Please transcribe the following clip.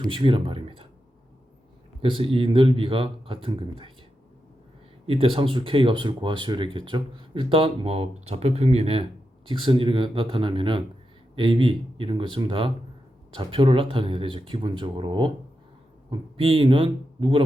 중심이란 말입니다. 그래서 이 넓이가 같은 겁니다. 이게. 이때 상수 K 값을 구하시오 이랬겠죠. 일단 뭐 좌표 평면에 직선 이런 게 나타나면은 AB 이런 것 좀 다 좌표를 나타내야 되죠. 기본적으로. B는 누구랑